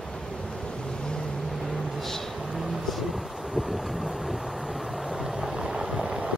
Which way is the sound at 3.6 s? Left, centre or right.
Right.